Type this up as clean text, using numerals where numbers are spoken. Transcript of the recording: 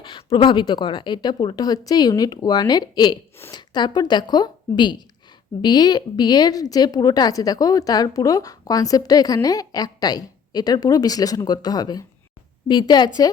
প্রভাবিত করা। এটা পুরোটা হচ্ছে ইউনিট ওয়ানের এ। তারপর দেখো বি, বিয়ের যে পুরোটা আছে দেখো, তার পুরো কনসেপ্টটা এখানে একটাই, এটার পুরো বিশ্লেষণ করতে হবে। বিতে আছে।